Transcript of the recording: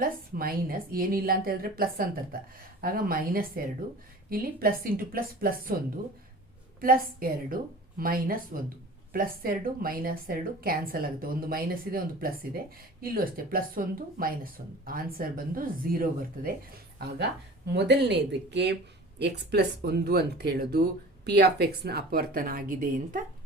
Plus minus ಏನಿಲ್ಲ ಅಂತ ಹೇಳಿದ್ರೆ ಪ್ಲಸ್ ಅಂತ ಅರ್ಥ. ಆಗ ಮೈನಸ್ ಎರಡು, ಇಲ್ಲಿ plus into plus plus ಒಂದು, ಪ್ಲಸ್ ಎರಡು ಮೈನಸ್ ಒಂದು, ಪ್ಲಸ್ ಎರಡು ಮೈನಸ್ ಎರಡು ಕ್ಯಾನ್ಸಲ್ ಆಗುತ್ತೆ. ಒಂದು ಮೈನಸ್ ಇದೆ, ಒಂದು ಪ್ಲಸ್ ಇದೆ. ಇಲ್ಲೂ ಅಷ್ಟೇ, ಪ್ಲಸ್ ಒಂದು ಮೈನಸ್ ಒಂದು, ಆನ್ಸರ್ ಬಂದು ಝೀರೋ ಬರ್ತದೆ. ಆಗ ಮೊದಲನೇದಕ್ಕೆ ಎಕ್ಸ್ ಪ್ಲಸ್ ಒಂದು ಅಂತ ಹೇಳೋದು ಪಿ ಆಫ್ ಎಕ್ಸ್ನ ಅಪವರ್ತನ ಆಗಿದೆ ಅಂತ.